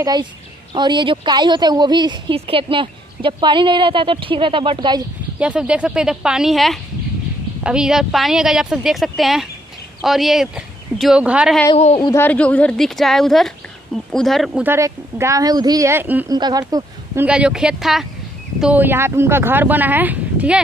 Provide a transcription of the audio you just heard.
Guys. और ये जो काई होता है वो भी इस खेत में जब पानी नहीं रहता है तो ठीक रहता है, बट गाइस ये आप सब देख सकते हैं इधर पानी है, अभी इधर पानी है गाइस, आप सब देख सकते हैं। और ये जो घर है वो उधर जो उधर दिख रहा है, उधर उधर उधर एक गांव है, उधर ही है उनका घर। तो उनका जो खेत था तो यहाँ पे उनका घर बना है, ठीक है।